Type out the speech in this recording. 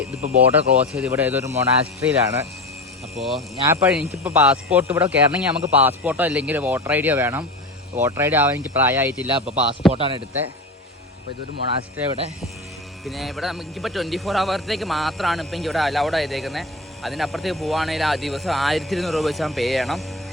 ഇതിപ്പോൾ border cross ചെയ്ത് ഇവിടെ ഏതൊരു മൊണാസ്ട്രിയിലാണ്. അപ്പോൾ എനിക്കിപ്പോൾ പാസ്പോർട്ട് ഇവിടെ കയറണമെങ്കിൽ നമുക്ക് പാസ്പോർട്ടോ അല്ലെങ്കിൽ വോട്ടർ IDയോ വേണം. വോട്ടർ ID ആവാൻ എനിക്ക് പ്രായമായിട്ടില്ല. അപ്പോൾ പാസ്പോർട്ടാണ് എടുത്തത്. അപ്പോൾ ഇതൊരു മൊണാസ്ട്രി ഇവിടെ. പിന്നെ ഇവിടെ എനിക്കിപ്പോൾ 24 അവേഴ്സത്തേക്ക് മാത്രമാണ് ഇപ്പോൾ എനിക്കിവിടെ അലൗഡ് ചെയ്തേക്കുന്നത്. അതിനപ്പുറത്തേക്ക് പോവുകയാണെങ്കിൽ ആ ദിവസം 1200 രൂപ വെച്ച് ഞാൻ പേ ചെയ്യണം.